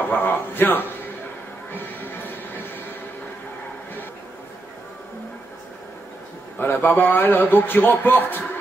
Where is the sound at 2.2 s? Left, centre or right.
Left.